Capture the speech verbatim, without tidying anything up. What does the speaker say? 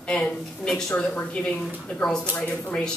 and make sure that we're giving the girls the right information.